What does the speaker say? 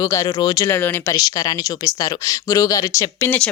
గురువుగారు రోజులలోనే పరిష్కారాన్ని చూపిస్తారు. గురువుగారు చెప్పింది.